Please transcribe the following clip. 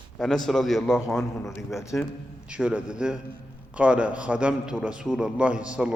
Enes radıyallahu anh'un rivayeti şöyle dedi. Kâle khademtu Resulallah.